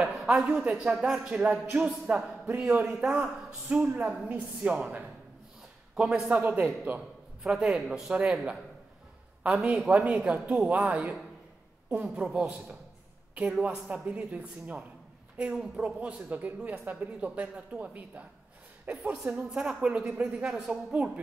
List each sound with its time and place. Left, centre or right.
0.0 s a sound: centre
0.8 s a man's voice: centre
3.1 s speech: centre
4.3 s speech: right
6.3 s speech: right
7.4 s speech: centre
15.5 s speech: centre
19.5 s speech: centre
19.8 s speech: centre